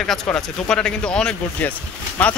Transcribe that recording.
কাজ করা আছে। দোপাট্টাটা কিন্তু অনেক গর্জিয়াস। মাথা।